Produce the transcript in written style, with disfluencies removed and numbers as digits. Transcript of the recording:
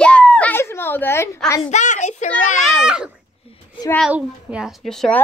Yeah, that is Morgan. And that is Sorrel. Sorrel, yes, just Sorrel.